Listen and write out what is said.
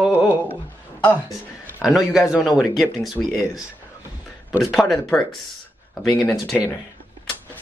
I know you guys don't know what a gifting suite is, but it's part of the perks of being an entertainer.